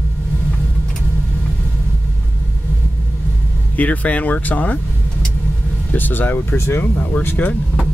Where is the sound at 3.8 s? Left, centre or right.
Centre.